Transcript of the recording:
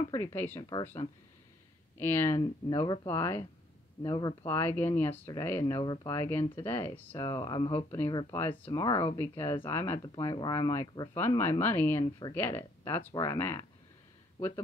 A pretty patient person. And no reply. No reply again yesterday, and no reply again today. So I'm hoping he replies tomorrow, because I'm at the point where I'm like, refund my money and forget it. That's where I'm at. With the